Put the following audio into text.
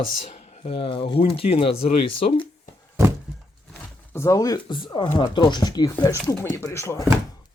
Гунтіна з рисом. Ага, трошечки їх 5 штук мені прийшло.